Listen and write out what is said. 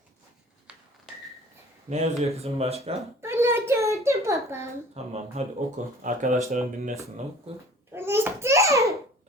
Ne yazıyor kızım başka? Bunu gördü babam. Tamam, hadi oku. Arkadaşların dinlesin, oku. Bunu işte.